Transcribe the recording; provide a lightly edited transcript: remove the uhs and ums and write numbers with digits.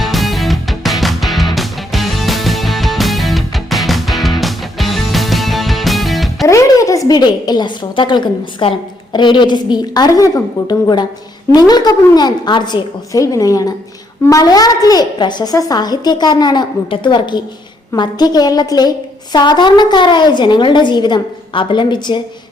Radio SBയുടെ എല്ലാ ശ്രോതാക്കൾക്കും നമസ്കാരം. റേഡിയോ SB അറിവിനൊപ്പം കൂട്ടും കൂടാം. നിങ്ങൾക്കൊപ്പം ഞാൻ RJ Ophel ബിനോയാണ്. മലയാളത്തിലെ പ്രശസ്ത സാഹിത്യകാരനാണ് മുട്ടത്ത് വർക്കി. മധ്യ കേരളത്തിലെ സാധാരണക്കാരായ ജനങ്ങളുടെ ജീവിതം അവലംബിച്ച്